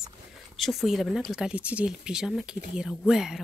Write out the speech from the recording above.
شوفوا يا البنات ال qualité ديال البيجامه كي دايرة واعرة.